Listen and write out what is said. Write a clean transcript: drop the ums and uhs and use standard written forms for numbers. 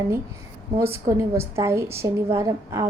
మోసుకొని వస్తాయి శనివారం. ఆ.